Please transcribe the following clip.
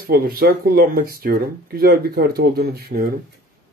Olursa kullanmak istiyorum. Güzel bir kart olduğunu düşünüyorum.